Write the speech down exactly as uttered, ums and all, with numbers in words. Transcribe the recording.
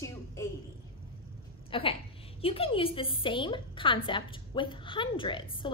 two eighty. Okay, you can use the same concept with hundreds. So